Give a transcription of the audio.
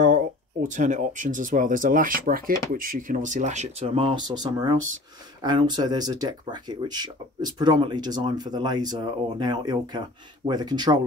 There are alternate options as well. There's a lash bracket, which you can obviously lash it to a mast or somewhere else. And also there's a deck bracket, which is predominantly designed for the laser or now ILCA, where the control